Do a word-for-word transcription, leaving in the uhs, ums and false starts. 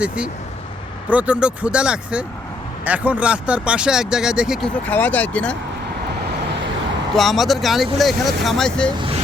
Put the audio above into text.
দিছি, প্রচণ্ড ক্ষুধা লাগছে। এখন রাস্তার পাশে এক জায়গায় দেখি কিছু খাওয়া যায় কিনা। তো আমাদের গাড়িগুলো এখানে থামাইছে।